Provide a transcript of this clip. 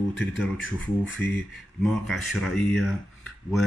وتقدروا تشوفوه في المواقع الشرائية.